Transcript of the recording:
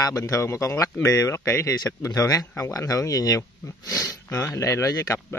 Bình thường mà con lắc đều lắc kỹ thì xịt bình thường ha, không có ảnh hưởng gì nhiều. Đó, đây lấy với cặp.